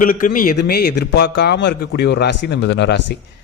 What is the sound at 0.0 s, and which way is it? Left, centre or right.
A man's voice, left.